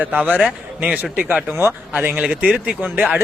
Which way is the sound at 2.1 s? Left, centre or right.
Right.